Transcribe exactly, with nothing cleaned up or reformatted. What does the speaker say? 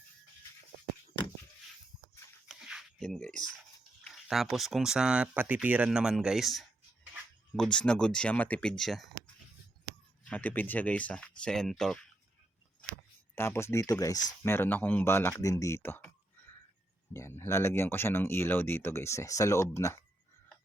Yan guys. Tapos kung sa patipiran naman guys, goods na goods siya, matipid siya. Matipid siya guys ha, sa Ntorq. Tapos dito guys, meron akong balak din dito. Yan, lalagyan ko siya ng ilaw dito guys eh, sa loob na.